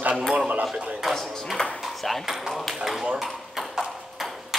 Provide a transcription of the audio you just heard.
Canmore, malapit na yung Canmore. Saan? Canmore.